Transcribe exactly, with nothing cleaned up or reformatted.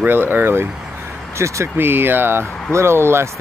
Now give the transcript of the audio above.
Real early. Just took me a uh, little less